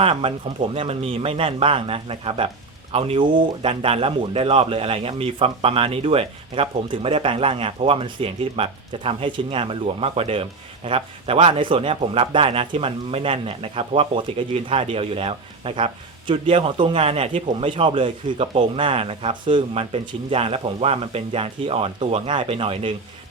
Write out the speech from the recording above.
มันของผมเนี่ยมันมีไม่แน่นบ้างนะครับแบบเอานิ้วดันๆแล้วหมุนได้รอบเลยอะไรเงี้ยมีประมาณนี้ด้วยนะครับผมถึงไม่ได้แปลงร่างไงเพราะว่ามันเสี่ยงที่แบบจะทำให้ชิ้นงานมันหลวมมากกว่าเดิมนะครับแต่ว่าในส่วนนี้ผมรับได้นะที่มันไม่แน่นเนี่ยนะครับเพราะว่าปกติก็ยืนท่าเดียวอยู่แล้วนะครับจุดเดียวของตัวงานเนี่ยที่ผมไม่ชอบเลยคือกระโปรงหน้านะครับซึ่งมันเป็นชิ้นยางและผมว่ามันเป็นยางที่อ่อนตัวง่ายไปหน่อยนึง